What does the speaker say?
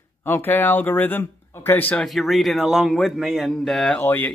Okay, algorithm. Okay, so if you're reading along with me and or